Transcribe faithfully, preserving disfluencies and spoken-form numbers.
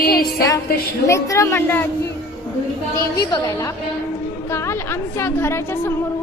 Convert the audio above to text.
मित्रमंडळाची देवी बघायला. काल आमच्या घराच्या समोर.